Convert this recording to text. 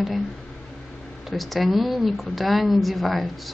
То есть они никуда не деваются.